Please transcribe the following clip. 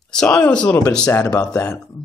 So I was a little bit sad about that.